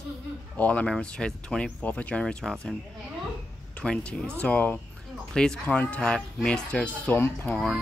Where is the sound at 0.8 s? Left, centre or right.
Centre.